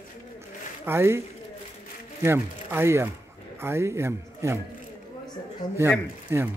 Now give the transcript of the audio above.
I M I M I M M M M.